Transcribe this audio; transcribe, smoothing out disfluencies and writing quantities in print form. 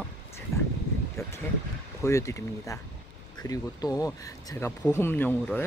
제가 이렇게 보여드립니다. 그리고 또 제가 보험용으로.